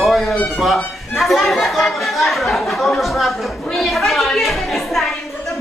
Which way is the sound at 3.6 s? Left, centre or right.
Centre.